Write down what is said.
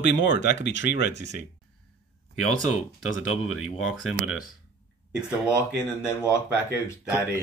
Be more. That could be 3 reds, you see. He also does a double with it. He walks in with it. It's the walk in and then walk back out. That is.